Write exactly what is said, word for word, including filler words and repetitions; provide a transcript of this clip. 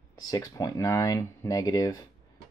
six point nine negative.